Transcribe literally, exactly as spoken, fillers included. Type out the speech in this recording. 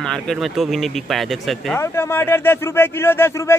Market में तो भी नहीं बिक पाया, देख सकते हैं। टमाटर दस रुपए किलो, दस रुपए।